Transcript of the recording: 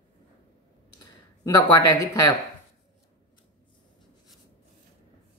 Chúng ta qua trang tiếp theo.